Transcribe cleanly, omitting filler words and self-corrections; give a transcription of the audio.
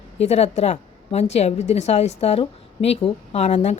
ఇతరత్ర మంచి అభివృద్ధిని సాధిస్తారు. మీకు ఆనందం.